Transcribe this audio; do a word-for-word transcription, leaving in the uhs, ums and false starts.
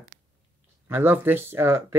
I love this uh, bit.